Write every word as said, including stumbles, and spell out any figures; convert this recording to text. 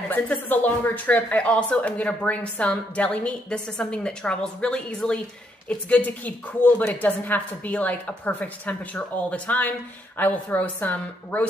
Since this is a longer trip, I also am gonna bring some deli meat. This is something that travels really easily. It's good to keep cool, but it doesn't have to be like a perfect temperature all the time. I will throw some roast